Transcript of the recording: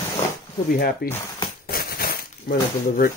He'll be happy. Might not deliver it.